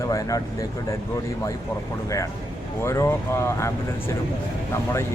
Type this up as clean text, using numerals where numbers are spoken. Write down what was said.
വയനാട്ടിലേക്ക് ഡെഡ് ബോഡിയുമായി പുറപ്പെടുകയാണ്. ഓരോ ആംബുലൻസിലും നമ്മുടെ